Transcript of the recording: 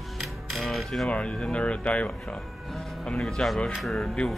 今天晚上就先在这儿待一晚上。他们这个价格是六。